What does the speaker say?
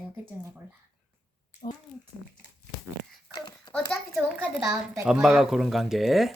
여기 중에 골라. 진짜. 어차피 좋은 카드 나와도 될 거야. 엄마가 고른 관계.